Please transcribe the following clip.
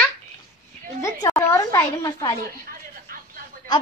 ഇത് ചോറും തൈരും മസാലയും.